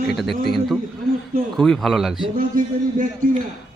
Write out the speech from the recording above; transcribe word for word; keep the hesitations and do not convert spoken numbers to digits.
এটা দেখতে কিন্তু খুবই ভালো লাগছে।